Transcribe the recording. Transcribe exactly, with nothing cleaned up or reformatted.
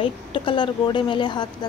White colour ಗೋಡೆ ಮೇಲೆ ಹಾಕಿದ.